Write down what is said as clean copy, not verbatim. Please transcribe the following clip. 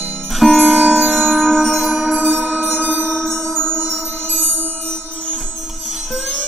(no speech)